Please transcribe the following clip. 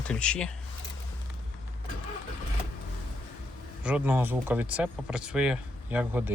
Ключі. Жодного звука від цепа, працює як годинник.